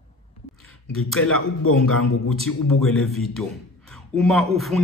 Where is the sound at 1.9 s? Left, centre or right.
Left.